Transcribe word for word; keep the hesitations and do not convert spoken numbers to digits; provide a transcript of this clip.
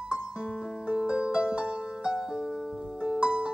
(no speech)